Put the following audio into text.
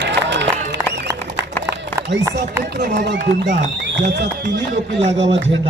ऐसा पुत्र व्हावा गुंडा, ज्याचा तिन्ही लोकी लागावा झेंडा.